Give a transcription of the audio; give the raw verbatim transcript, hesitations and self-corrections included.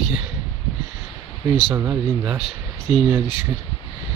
Ki bu insanlar dindar, dinine düşkün.